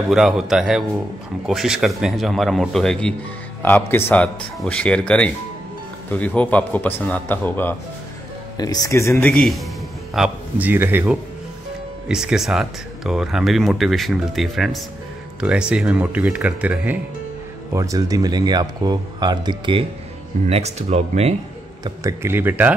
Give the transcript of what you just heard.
बुरा होता है वो हम कोशिश करते हैं, जो हमारा मोटो है कि आपके साथ वो शेयर करें। तो we hope आपको पसंद आता होगा। इसकी ज़िंदगी आप जी रहे हो इसके साथ, तो और हमें भी मोटिवेशन मिलती है फ्रेंड्स। तो ऐसे ही हमें मोटिवेट करते रहें और जल्दी मिलेंगे आपको हार्दिक के नेक्स्ट व्लॉग में। तब तक के लिए बेटा।